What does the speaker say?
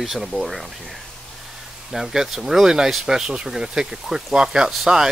Reasonable around here. Now I've got some really nice specials. We're going to take a quick walk outside.